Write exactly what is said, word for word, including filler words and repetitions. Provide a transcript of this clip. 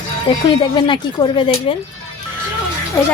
এক্ষুনি দেখবেন না কি করবে, দেখবেন। এই।